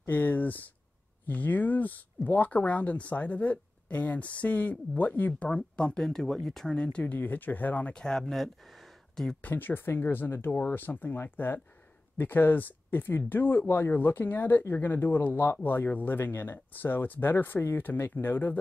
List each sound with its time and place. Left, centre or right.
0.0 s speech: left
5.5 s speech: centre
6.7 s speech: left
7.2 s speech: left
7.9 s speech: centre
9.4 s speech: left
13.7 s speech: left
13.9 s speech: left